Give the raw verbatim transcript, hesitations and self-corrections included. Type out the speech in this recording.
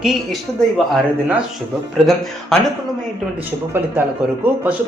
ఇష్టదైవ ఆరాధన శుభప్రదం. అనుకూలమైనటువంటి శుభ ఫలితాల కొరకు పశు.